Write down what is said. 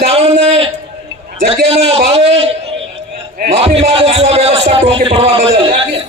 દાવણને જગ્યાના અભાવે માફી માંગુ છું આ વ્યવસ્થા ટૂંકી પડવા બદલ.